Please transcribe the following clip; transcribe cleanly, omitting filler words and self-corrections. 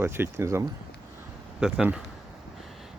Çektiğin zaman zaten.